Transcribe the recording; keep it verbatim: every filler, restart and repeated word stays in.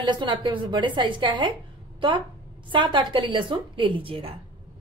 लहसुन आपके पास बड़े साइज का है तो आप सात आठ कली लहसुन ले लीजिएगा।